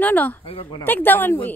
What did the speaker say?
No. Take that one.